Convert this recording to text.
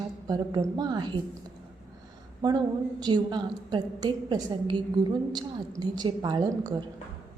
परब्रह्म आहेत. म्हणून जीवनात प्रत्येक प्रसंगी गुरूंच्या आज्ञेचे पालन कर.